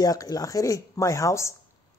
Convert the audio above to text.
إلى اخره. My house.